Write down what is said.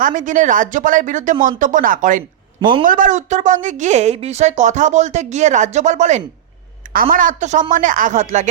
আগামী দিনে রাজ্যপালের বিরুদ্ধে মন্তব্য না করেন। মঙ্গলবার উত্তরবঙ্গে গিয়ে এই বিষয়ে কথা বলতে গিয়ে রাজ্যপাল বলেন, আমার আত্মসম্মানে আঘাত লাগে।